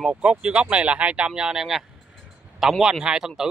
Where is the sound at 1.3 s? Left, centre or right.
Centre.